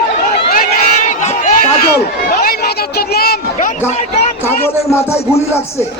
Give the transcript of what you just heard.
কাজলের মাথায় গুলি লাগছে।